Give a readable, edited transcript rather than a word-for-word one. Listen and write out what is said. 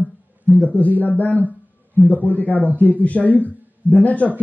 mind a közéletben, mind a politikában képviseljük, de ne csak.